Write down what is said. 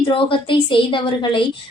துரோகத்தை செய்தவர்களை.